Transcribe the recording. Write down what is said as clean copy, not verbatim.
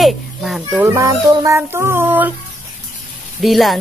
Mantul, mantul, mantul. Dilan.